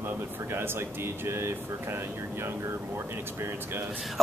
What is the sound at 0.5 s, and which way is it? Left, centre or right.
A man's voice, right.